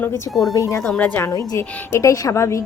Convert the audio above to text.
কিছু করবেই না, তোমরা জানোই যে এটাই স্বাভাবিক।